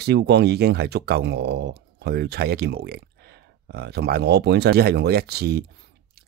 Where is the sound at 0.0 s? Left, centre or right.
Right.